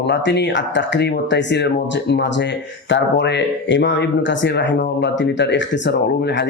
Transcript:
তিনি আত-তাকরিব ও তাইসিরের মাঝে, তারপরে ইমাম ইবনু কাসির রাহিমাহুল্লাহ তিনি তার ইখতিসার উলুমুল হাদিস।